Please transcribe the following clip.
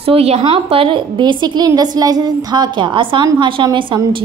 सो यहाँ पर basically industrialisation था क्या, आसान भाषा में समझें।